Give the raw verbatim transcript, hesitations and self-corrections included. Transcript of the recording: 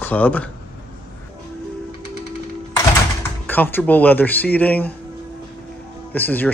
Club. Comfortable leather seating. This is your